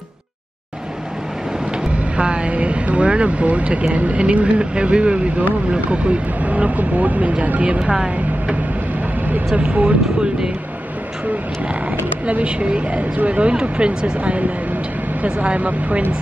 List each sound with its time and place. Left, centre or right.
2.1 s speech: right
7.8 s a woman's voice: centre
9.6 s speech: right
12.3 s speech: right